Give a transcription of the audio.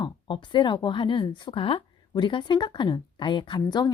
없애라고 하는 수가 우리가 생각하는 나의 감정.